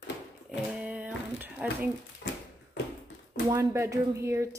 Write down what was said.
And I think one bedroom here.